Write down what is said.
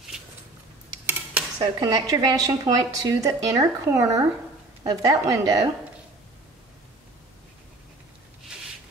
So connect your vanishing point to the inner corner of that window.